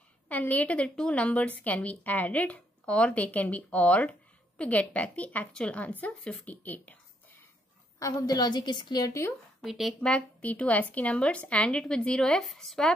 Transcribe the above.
And later the two numbers can be added or they can be ORed to get back the actual answer 58. I hope the logic is clear to you. We take back the two ASCII numbers, AND it with 0f, swap.